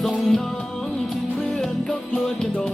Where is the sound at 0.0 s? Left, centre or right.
Centre.